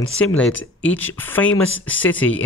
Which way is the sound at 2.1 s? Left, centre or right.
Left.